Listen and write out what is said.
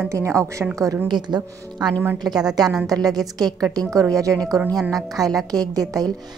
तिने औक्षण करून घेतलं आणि म्हटलं की आता त्यानंतर लगेच केक कटिंग करूया, जेणेकरून ह्यांना खायला केक देता येईल.